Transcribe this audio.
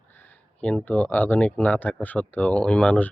কিন্তু আধুনিক না থাকা সত্ত্বেও ওই মানুষ।